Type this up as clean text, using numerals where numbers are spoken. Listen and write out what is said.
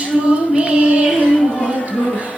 কুসুমের মধু।